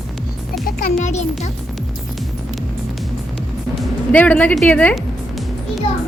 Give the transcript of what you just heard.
ഇതൊക്കെ കണ്ണാടി ഉണ്ടോ? ഇത് എവിടുന്നാ കിട്ടിയത്? ഇതോ?